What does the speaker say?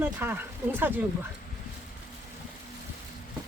다 농사 지은 거.